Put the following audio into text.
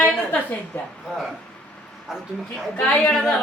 लाईनच तशा आहेत त्या. हा. आता तुम्ही काय काय येडा झाला.